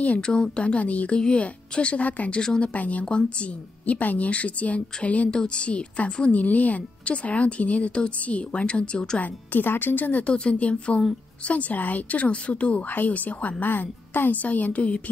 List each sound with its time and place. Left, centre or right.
0.2 s speech: centre
2.4 s a woman's voice: centre
2.7 s speech: left
3.8 s speech: left
6.3 s speech: left
9.2 s a woman's voice: left
10.2 s speech: left
12.9 s a woman's voice: left